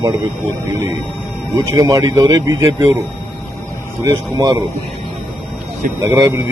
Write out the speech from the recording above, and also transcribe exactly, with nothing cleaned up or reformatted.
ಮಾಡಬೇಕು ಅಂತ ಹೇಳಿ ಯೋಚನೆ ಮಾಡಿದವರೇ ಬಿಜೆಪಿಯವರು. ಸುರೇಶ್ ಕುಮಾರ್ ನಗರಾಭಿವೃದ್ಧಿ.